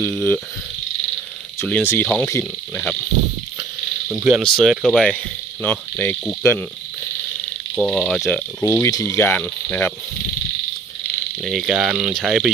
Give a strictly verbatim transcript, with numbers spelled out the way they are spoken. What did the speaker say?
คือ จุลินทรีย์ท้องถิ่นนะครับ เพื่อนๆ search เข้าไปเนาะใน Google ก็จะรู้วิธีการนะครับ ในการใช้ประ